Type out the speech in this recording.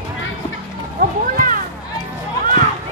O, bola!